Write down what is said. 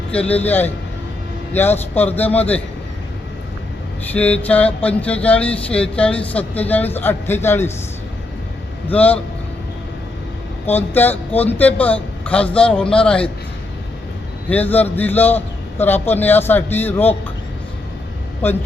केलेली आहे. या स्पर्धेमध्ये 46, 45, 46, 47, 48 जर कोणते खासदार होणार आहेत हे जर दिलं तर आपण यासाठी रोख.